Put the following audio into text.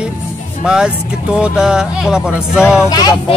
Mas que toda colaboração, todo apoio.